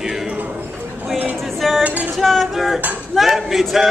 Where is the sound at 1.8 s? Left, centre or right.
Right.